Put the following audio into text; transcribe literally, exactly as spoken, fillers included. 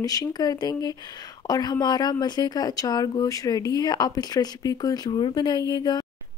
Finishing कर देंगे और हमारा मज़े का अचार गोश्त रेडी है। आप इस रेसिपी को ज़रूर बनाइएगा।